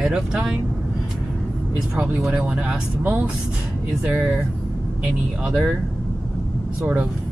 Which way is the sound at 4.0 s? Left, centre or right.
Centre.